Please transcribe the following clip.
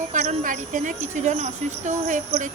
কারণ বাড়িতে না কিছুজন অসুস্থও হয়ে পড়েছে।